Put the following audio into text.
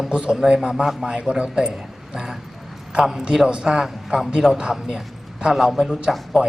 กุศลอะไรมามากมายก็แล้วแต่นะ กรรมที่เราสร้างกรรมที่เราทำเนี่ยถ้าเราไม่รู้จักปล่อย